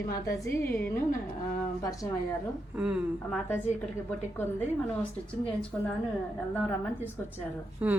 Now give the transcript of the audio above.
మాతాజీను పరిచయం అయ్యారు. ఆ మాతాజీ ఇక్కడికి బొటిక్ ఉంది, మనం స్టిచ్చింగ్ చేయించుకుందామని వెళ్దాం రమ్మని తీసుకొచ్చారు.